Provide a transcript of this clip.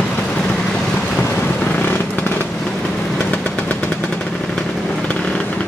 (no speech)